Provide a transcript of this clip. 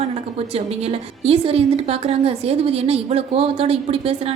நடக்க போச்சு அப்படிங்கல. ஈஸ்வரி இருந்துட்டு பாக்குறாங்க, சேதுபதி என்ன இவ்வளவு கோவத்தோட இப்படி பேசுறான்.